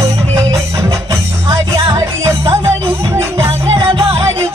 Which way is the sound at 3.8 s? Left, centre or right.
Right.